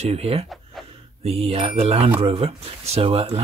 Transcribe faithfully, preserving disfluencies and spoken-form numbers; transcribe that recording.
Two here, the uh, the Land Rover. So uh,